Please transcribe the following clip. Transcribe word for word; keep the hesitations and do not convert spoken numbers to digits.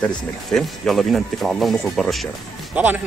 منها، فهمت؟ يلا بينا نتكل على الله ونخرج بره الشارع. طبعا إحنا.